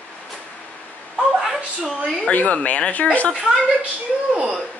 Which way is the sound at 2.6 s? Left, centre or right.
Left.